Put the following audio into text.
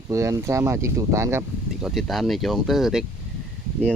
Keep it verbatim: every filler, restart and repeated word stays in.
เพื่อนสามารถจิกตุกตานครับที่ก็ติดตามในจองเตอร์เด็ก เลี้ยง